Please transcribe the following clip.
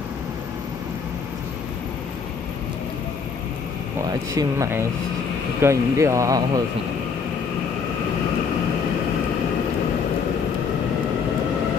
我还去买一个饮料啊，或者什么。